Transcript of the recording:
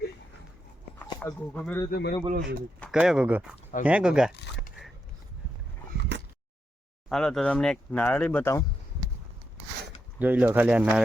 આ ગોગો મેરો તો મને બોલાવતો હતો. કયો ગોગો? હે ગોગા? હાલો, તો તમને એક નારળી બતાવું. જોઈ લો ખાલી આ નારળી.